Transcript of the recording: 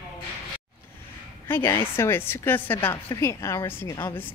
Hi guys, so it took us about 3 hours to get all this